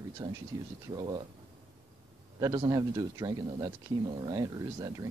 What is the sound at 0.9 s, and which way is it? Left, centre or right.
Speech, centre.